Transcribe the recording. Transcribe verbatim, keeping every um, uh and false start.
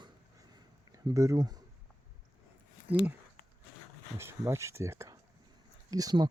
Беру і ось бачите, яка. І смак.